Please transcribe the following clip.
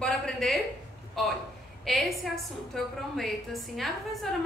Bora aprender? Olha, esse assunto eu prometo, assim, ah, professora,